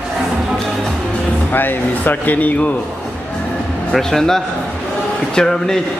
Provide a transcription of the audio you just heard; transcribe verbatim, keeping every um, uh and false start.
Hi, Mister Kenny go. Restaurant na picture ni.